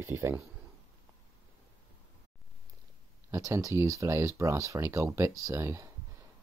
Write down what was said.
Thing. I tend to use Vallejo's brass for any gold bits, so.